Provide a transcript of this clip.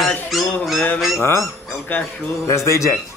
Cachorro mesmo, hein? Hã? É um cachorro. Presta aí, Jack.